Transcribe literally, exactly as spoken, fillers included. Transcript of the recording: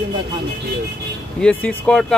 ये six cord का।